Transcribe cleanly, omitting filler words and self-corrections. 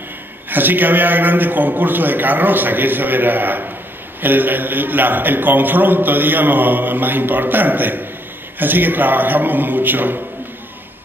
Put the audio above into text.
Así que había grandes concursos de carroza, que eso era el confronto, digamos, más importante. Así que trabajamos mucho.